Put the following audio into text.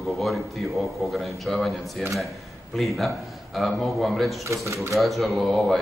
Govoriti oko ograničavanja cijene plina. Mogu vam reći što se događalo ovaj